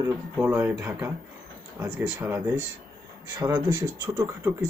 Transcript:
বলয়ে ঢাকা আজকে সারা দেশের ছোটোখাটো কিছু।